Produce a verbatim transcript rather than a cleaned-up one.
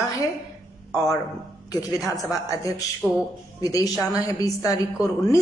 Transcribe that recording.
है और क्योंकि विधानसभा अध्यक्ष को विदेश जाना है बीस तारीख को और उन्नीस।